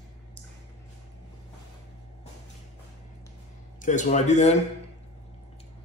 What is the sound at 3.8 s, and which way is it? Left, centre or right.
Speech, left.